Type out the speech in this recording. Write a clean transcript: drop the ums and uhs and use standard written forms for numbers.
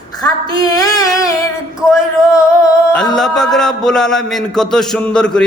খাতির কইরো। আল্লাহ পাক রাব্বুল আলামিন কত সুন্দর করে।